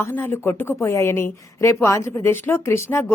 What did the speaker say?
వాహనాలు కొట్టుకుపోయాయని, రేపు ఆంధ్రప్రదేశ్లో కృష్ణా,